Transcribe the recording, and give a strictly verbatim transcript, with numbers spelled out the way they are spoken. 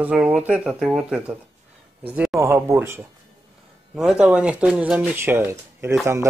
Зазор вот этот и вот этот. Здесь много больше. Но этого никто не замечает. Или там.